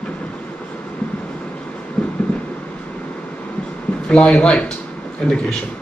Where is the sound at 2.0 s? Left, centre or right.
Centre.